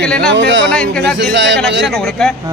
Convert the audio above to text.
के लिए ना मेरे को ना इनके साथ दिल से कनेक्शन हो रखा है।